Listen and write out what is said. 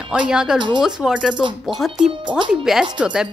और यहाँ का रोज़ वाटर तो बहुत ही बेस्ट होता है।